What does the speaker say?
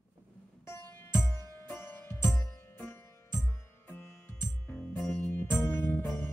(no speech)